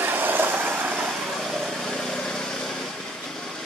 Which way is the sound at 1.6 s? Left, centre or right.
Centre.